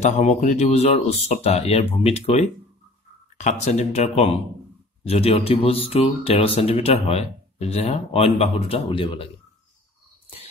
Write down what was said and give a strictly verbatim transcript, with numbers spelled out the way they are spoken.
এটা সমকোণী ত্ৰিভুজৰ উচ্চতা ইয়াৰ ভূমিতকৈ সাত চেণ্টিমিটাৰ কম। যদি অতিভুজটো তেৰ চেণ্টিমিটাৰ হয়, তেতিয়া অইন বাহু দুটা উলিয়াব লাগে।